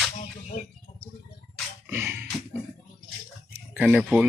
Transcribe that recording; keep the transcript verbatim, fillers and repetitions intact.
এখানে ফুল।